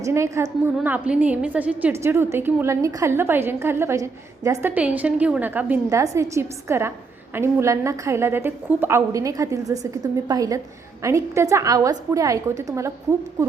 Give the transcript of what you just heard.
नाही खात म्हणून आपली नेहमीच अशी चिडचिड होते की मुलांनी खाल्लं पाहिजे, खाल्लं पाहिजे. जास्त टेन्शन घेऊ नका, बिंदास हे चिप्स करा आणि मुलांना खायला द्या, ते खूप आवडीने खातील जसं की तुम्ही पाहिलं. आणि त्याचा आवाज पुढे ऐकवते तुम्हाला, खूप.